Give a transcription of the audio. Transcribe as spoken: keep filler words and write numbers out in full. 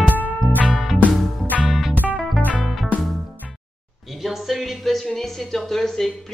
Eh bien salut les passionnés, c'est Turtle, c'est avec